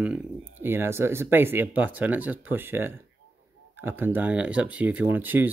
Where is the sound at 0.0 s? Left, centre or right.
Centre.